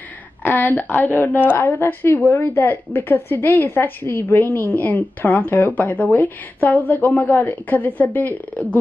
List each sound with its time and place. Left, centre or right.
0.4 s a woman's voice: left